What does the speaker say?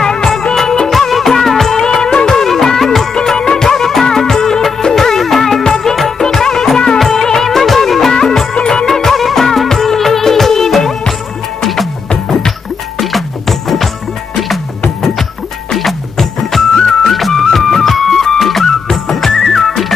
लगे निकल जाए मगर ना निकले नजर का तीर। कांटा लगे निकल जाए मगर ना निकले नजर का तीर।